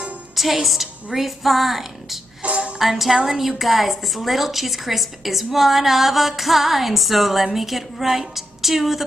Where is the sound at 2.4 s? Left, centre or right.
Right.